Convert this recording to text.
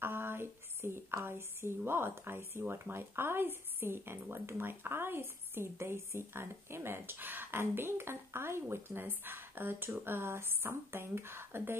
I see. I see what? I see what my eyes see. And what do my eyes see? They see an image. And being an eyewitness to something, they